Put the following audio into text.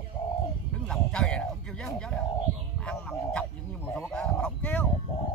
Đứng lòng chơi vậy đó, không kêu giá không giá đó. Ăn nằm chọc như mùa thuộc mà không kêu.